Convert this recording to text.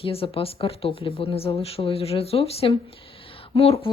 Є запас картоплі, бо не залишилось вже зовсім. Моркву.